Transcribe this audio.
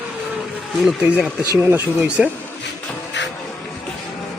মূলত এই জায়গাতে সীমানা শুরু হয়েছে।